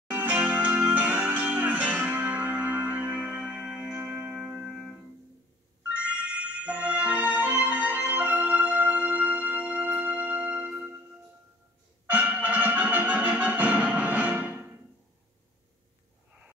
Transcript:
(no speech)